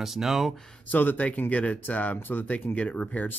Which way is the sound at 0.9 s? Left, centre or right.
Left.